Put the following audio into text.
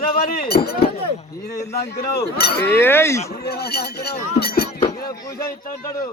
మరి ఈయన ఏందనుకున్నావు? ఏయ్. ఈయన ఏందనుకున్నావు? ఈయన కూర్చొని ఇట్లా అంటాడు.